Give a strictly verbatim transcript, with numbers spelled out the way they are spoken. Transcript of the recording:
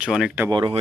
অনেকটা বড় হয়ে।